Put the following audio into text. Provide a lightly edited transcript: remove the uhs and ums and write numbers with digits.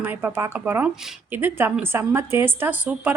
நம்ம இப்போ பார்க்க போகிறோம். இது செம்ம டேஸ்ட்டாக சூப்பராக.